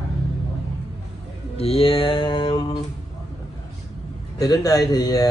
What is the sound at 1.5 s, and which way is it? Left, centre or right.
Mantra, left.